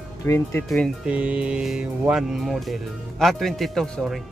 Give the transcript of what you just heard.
2021 model. Ah, 22, sorry.